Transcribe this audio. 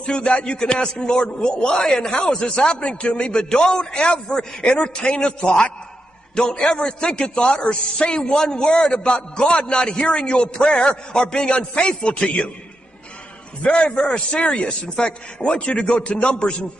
Through that, you can ask Him, Lord, why and how is this happening to me? But don't ever entertain a thought. Don't ever think a thought or say one word about God not hearing your prayer or being unfaithful to you. Very, very serious. In fact, I want you to go to Numbers and